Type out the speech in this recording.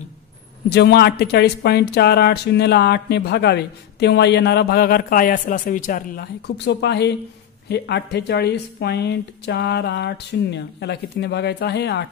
जेव्हा 48.480ला 8ने भागावे तेव्हा येणारा भागाकार काय असेल असं विचारलेलं आहे. खूप सोपं आहे. हे 48.480 याला कितीने भागायचं आहे? 8.